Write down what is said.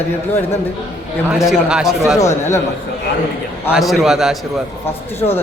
തിയേറ്ററിൽ വരുന്നുണ്ട്. Aashirvad. First show തന്നെ അല്ലേ? ആശീർവാദ്, ആശീർവാദ്. First show.